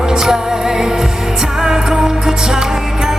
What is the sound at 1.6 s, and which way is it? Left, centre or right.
Music, centre.